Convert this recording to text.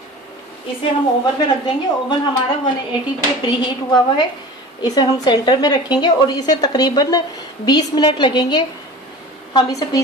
इसे हम ओवन में रख देंगे। ओवन हमारा 180 पे प्री हीट हुआ हुआ है। इसे हम सेंटर में रखेंगे और इसे तकरीबन 20 मिनट लगेंगे। हम इसे।